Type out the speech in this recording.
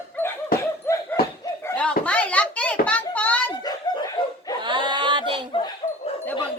ดอกไม้ลักกี้ปังปอน เด้ง เดี๋ยวเบิ่ง